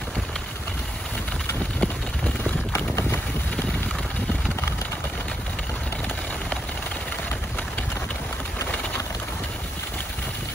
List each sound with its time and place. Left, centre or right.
1.8 s vehicle: centre